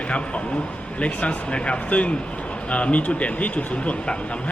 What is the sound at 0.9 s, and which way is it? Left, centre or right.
A man's voice, left.